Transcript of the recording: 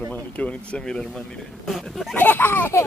Hermano, qué bonito se mira, hermano.